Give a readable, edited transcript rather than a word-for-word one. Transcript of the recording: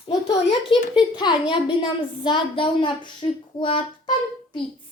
No to jakie pytania by nam zadał na przykład pan Pizza?